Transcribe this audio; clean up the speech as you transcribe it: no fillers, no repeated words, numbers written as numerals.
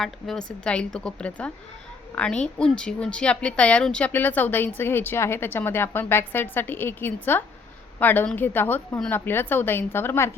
व्यवस्थित जाईल तो कोपऱ्याचा. आणि उंची उंची आपली तयार उंची आपल्याला 14 इंच घ्यायची आहे. त्याच्यामध्ये आपण बॅक साईडसाठी 1 इंच वाढवून घेत आहोत, म्हणून आपल्याला 14 इंचावर मार्किंग.